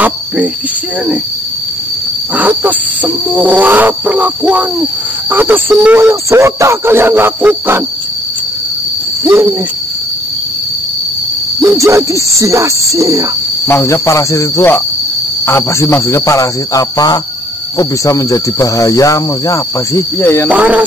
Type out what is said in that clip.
Api di sini atas semua perlakuanmu, atas semua yang sudah kalian lakukan, ini menjadi sia-sia. Maksudnya parasit itu apa sih? Maksudnya parasit apa? Kok bisa menjadi bahaya? Maksudnya apa sih? Iya ya.